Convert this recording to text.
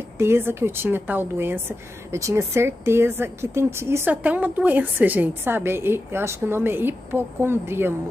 Certeza que eu tinha tal doença, eu tinha certeza que tem isso até uma doença, gente, sabe? Eu acho que o nome é hipocondríaco.